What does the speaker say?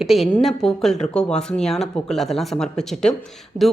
கிட்ட என்ன பூக்கள் இருக்கோ வாசனையான பூக்கள் அதெல்லாம் சமர்ப்பிச்சுட்டு.